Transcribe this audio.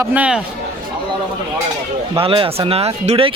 আপনি ভালোই আছে না? দুটাই।